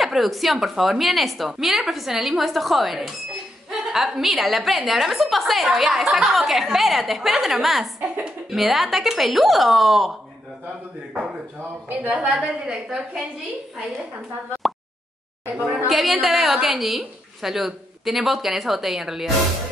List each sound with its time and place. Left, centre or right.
0.0 s a woman's voice: centre
11.9 s a woman's voice: right
12.4 s a woman's voice: centre
15.5 s a woman's voice: right
15.9 s a woman's voice: centre